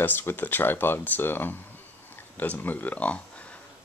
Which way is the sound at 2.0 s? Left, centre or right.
Left.